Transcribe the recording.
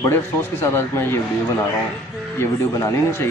बड़े अफसोस के साथ आज मैं ये वीडियो बना रहा हूँ। ये वीडियो बनानी नहीं चाहिए।